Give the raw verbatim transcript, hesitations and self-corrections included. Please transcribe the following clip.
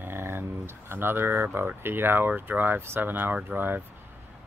And another about eight hour drive, seven hour drive.